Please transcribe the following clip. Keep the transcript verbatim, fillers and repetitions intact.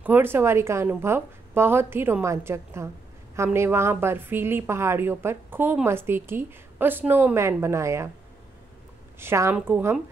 घुड़सवारी का अनुभव बहुत ही रोमांचक था। हमने वहाँ बर्फीली पहाड़ियों पर खूब मस्ती की और स्नोमैन बनाया। शाम को हम।